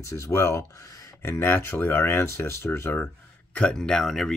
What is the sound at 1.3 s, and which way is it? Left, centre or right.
Speech, left.